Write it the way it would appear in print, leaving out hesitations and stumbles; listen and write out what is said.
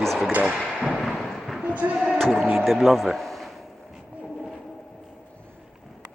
Wygrał turniej deblowy.